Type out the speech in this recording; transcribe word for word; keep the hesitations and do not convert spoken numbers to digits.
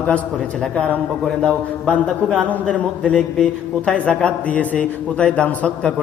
কাজ করেছে লেখা আরম্ভ করে দাও। বান্দা খুবই আনন্দের মধ্যে লিখবে কোথায় যাকাত দিয়েছে, কোথায় দান সদকা।